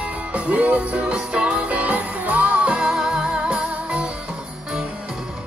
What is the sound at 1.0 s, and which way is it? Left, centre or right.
Music, right.